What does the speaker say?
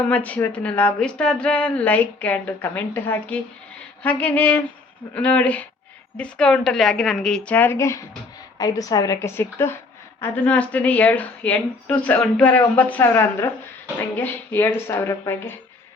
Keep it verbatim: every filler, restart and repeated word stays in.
Much. ಇವತ್ತಿನ ಲಾಗು ಇಷ್ಟ ಆದರೆ like and comment ಹಾಕಿ. ಹಾಗೆಯೇ ನೋಡಿ, ಡಿಸ್ಕೌಂಟಲ್ಲಿ ಆಗಿ ನನಗೆ ಈ ಚೇರ್ಗೆ ಐದು ಸಾವಿರಕ್ಕೆ ಸಿಕ್ತು. ಅದನ್ನು ಅಷ್ಟೇ, ಏಳು ಎಂಟು ಸ ಎಂಟೂವರೆ ಒಂಬತ್ತು ಸಾವಿರ ಅಂದರು, ನನಗೆ ಏಳು ಸಾವಿರ ರೂಪಾಯಿಗೆ.